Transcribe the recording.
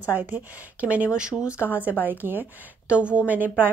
आए थे कि मैंने वो शूज़ कहाँ से बाय किए हैं, तो वो मैंने प्राइम।